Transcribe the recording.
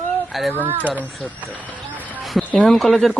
আর এবং চরম সত্য। এমএম কলেজের।